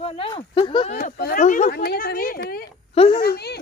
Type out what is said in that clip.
เปิดเร็วเปิดทางนี้ทางนี้ทางนี้ทางนี้.